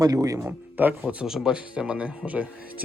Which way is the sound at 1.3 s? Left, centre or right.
Centre.